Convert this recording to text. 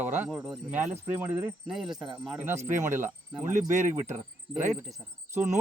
ಮೂರು ಡೋಸ್. ಮ್ಯಾಲೆ ಸ್ಪ್ರೇ ಮಾಡಿದ್ರಿ? ಇಲ್ಲ ಸರ್. ಇನ್ನ ಸ್ಪ್ರೇ ಮಾಡಿಲ್ಲ, ಓನ್ಲಿ ಬೇರಿಗೆ ಬಿಟ್ಟರ. ಬಿಟ್ಟೆ ಸರ್. ಸೊ.